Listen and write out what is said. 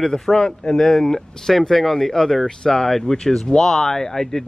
To the front, and then same thing on the other side, which is why I did